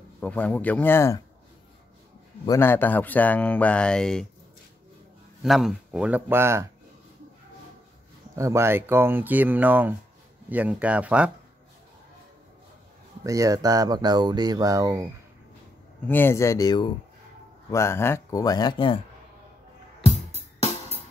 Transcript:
Của Phan Quốc Dũng nha. Bữa nay ta học sang bài 5 của lớp 3, bài Con chim non dân ca Pháp. Bây giờ ta bắt đầu đi vào nghe giai điệu và hát của bài hát nha.